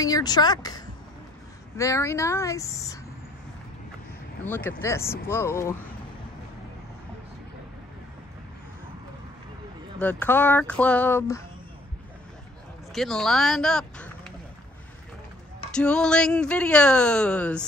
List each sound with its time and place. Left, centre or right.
0.0 s speech: centre
4.5 s speech: centre
9.9 s speech: centre
12.9 s speech: centre
15.7 s speech: centre